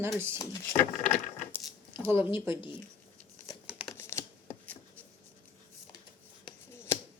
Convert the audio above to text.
На Росії. Головні події.